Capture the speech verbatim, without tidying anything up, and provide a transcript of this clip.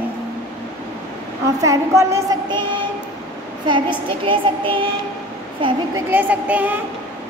आप फेविकॉल ले सकते हैं, फेविस्टिक ले सकते हैं, फेविक्विक ले सकते हैं।